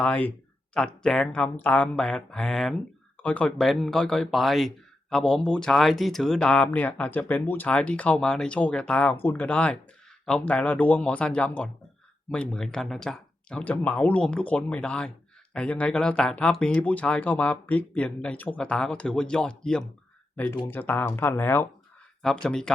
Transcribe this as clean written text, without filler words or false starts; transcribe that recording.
จัดแจงทำตามแบบแผน ค่อยๆเป็นค่อยๆไปครับผมผู้ชายที่ถือดาบเนี่ยอาจจะเป็นผู้ชายที่เข้ามาในโชคชะตาของคุณก็ได้เอาแต่ละดวงหมอซันย้ำก่อน ไม่เหมือนกันนะจ๊ะเราจะเหมารวมทุกคนไม่ได้ แต่ยังไงก็แล้วแต่ถ้ามีผู้ชายเข้ามาพลิกเปลี่ยนในโชคชะตาก็ถือว่ายอดเยี่ยมในดวงชะตาของท่านแล้ว ครับจะมี